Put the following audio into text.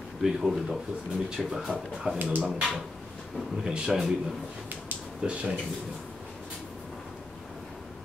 Wait, hold the dog first. Let me check the heart and the lungs. You can shine on it now. Just shine on it. Yeah.